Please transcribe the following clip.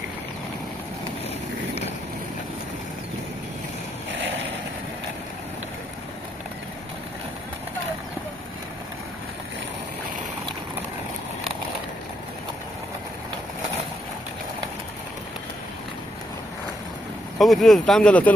हगु time जाल।